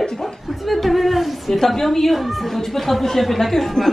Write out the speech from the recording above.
Tu vois? Tu mets ta main là. Et t'as bien au milieu, donc tu peux te rapprocher un peu de la queue.